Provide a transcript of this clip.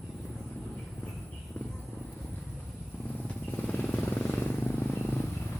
(no speech)